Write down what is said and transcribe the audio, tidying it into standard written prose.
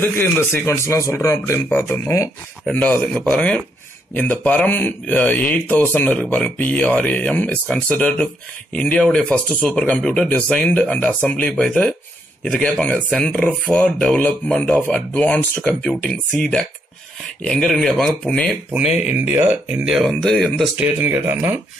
எதுக்கு இந்த சீக்வன்ஸ்லாம் சொல்றோம் அப்படின்னு பார்த்தோம்னா, ரெண்டாவது இங்க பாருங்க, இந்த பரம் 8000 இருக்கு பாருங்க, PRAM is considered இந்தியாவுடைய first super computer designed and assembly by the, இது கேட்பாங்க, Centre for Development of Advanced Computing, CDAC. எங்க இருக்குன்னு கேட்பாங்க, புனே, புனே இந்தியா. இந்தியா வந்து எந்த ஸ்டேட்னு கேட்டாங்கன்னா